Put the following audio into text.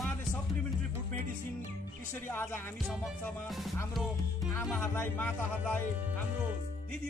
उहाँले supplementary food medicine यसरी आज हामी समक्षमा हाम्रो आमाहरूलाई, माताहरूलाई, हाम्रो दिदी।